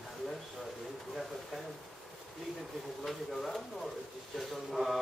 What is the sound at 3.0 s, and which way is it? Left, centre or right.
Speech, centre.